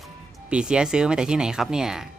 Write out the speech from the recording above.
ปีเสียซื้อมาแต่ที่ไหนครับเนี่ย